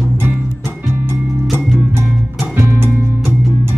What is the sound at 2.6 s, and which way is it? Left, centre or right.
Music, right.